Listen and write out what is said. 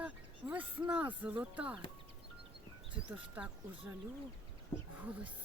Весна золота. Чи то ж так у жалю в голосі?